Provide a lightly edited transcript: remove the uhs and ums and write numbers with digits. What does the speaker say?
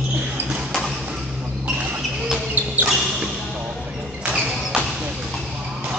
(no speech)